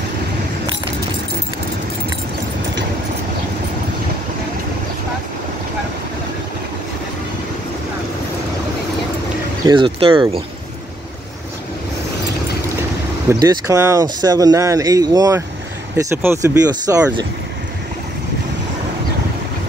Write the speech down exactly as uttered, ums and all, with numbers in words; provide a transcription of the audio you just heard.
Here's a third one. But this clown seven nine eight one is supposed to be a sergeant.